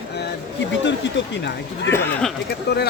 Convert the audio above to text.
কি বিতর্কিত কিনা একটু যদি বলেন। ৭১-এর।